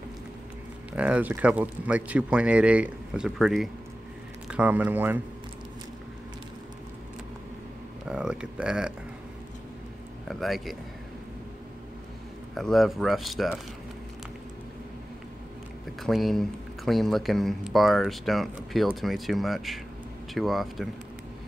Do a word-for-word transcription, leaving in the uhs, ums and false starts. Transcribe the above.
Uh, there's a couple, like two point eight eight was a pretty common one. Oh, look at that. I like it. I love rough stuff. The clean, clean looking bars don't appeal to me too much, too often.